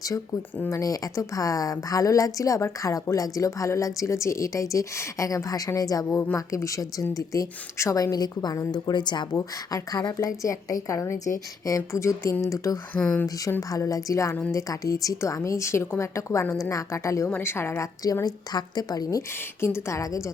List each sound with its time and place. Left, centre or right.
0.7 s a woman's voice: left
6.3 s a woman's voice: left
8.7 s speech: left
10.2 s a woman's voice: left
17.2 s a woman's voice: left
18.0 s a woman's voice: left
19.6 s a woman's voice: left